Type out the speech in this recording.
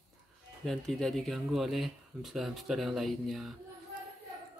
dan tidak diganggu oleh hamster-hamster yang lainnya.